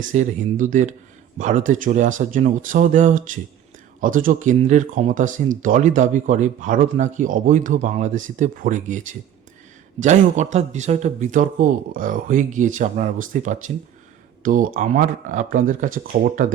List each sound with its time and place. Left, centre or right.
0.1 s a man's voice: right